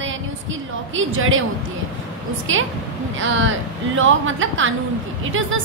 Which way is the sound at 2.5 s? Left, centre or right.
Right.